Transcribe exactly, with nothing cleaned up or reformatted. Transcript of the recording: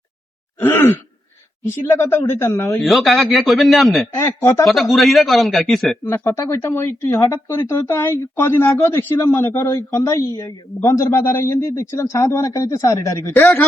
কিসিল্লা কথা উঠেতাম না ওই। ইয়ো কাকা, কি কইবেন না আমনে? এক কথা। কথা ঘুরে হিরে করেন কা কিসে? না, কথা কইতাম ওই তুই হঠাৎ করে তোর তো আমি কদিন আগেও দেখছিলাম, মনে কর ওই কন্দাই গঞ্জের বাজারে ইয়ে দিয়ে দেখছিলাম চা দোকান এখানে সারি টারি। এ।